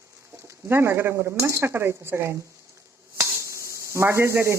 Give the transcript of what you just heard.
झाला गरम गरम नाश्ता करायचा सगळ्यांनी. माझे जरी.